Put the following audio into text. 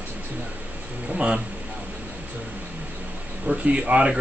Come on. Rookie autograph.